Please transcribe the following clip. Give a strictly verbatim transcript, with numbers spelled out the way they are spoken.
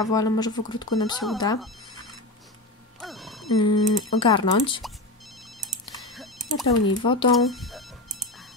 Ale może w ogródku nam się uda mm, ogarnąć. Napełnij wodą.